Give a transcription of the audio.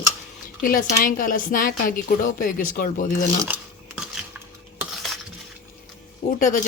ಇಲ್ಲ ಸಾಯಂಕಾಲ ಸ್ನ್ಯಾಕ್ ಆಗಿ ಕೂಡ ಉಪಯೋಗಿಸ್ಕೊಳ್ಬೋದು ಇದನ್ನು. ಊಟದ.